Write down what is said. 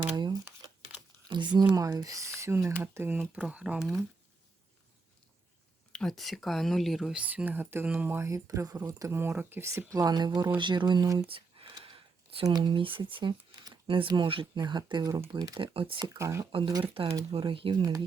Знімаю всю негативну програму. Отсікаю, анулірую всю негативну магію, привороти, мороки, всі плани ворожі руйнуються в цьому місяці. Не зможуть негатив робити. Отсікаю, одвертаю ворогів на.